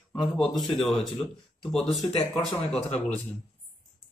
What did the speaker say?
ওনাকে পদ্মশ্রী দেওয়া হয়েছিল। তো পদ্মশ্রী ত্যাগ করার সময় কথাটা বলেছিলেন।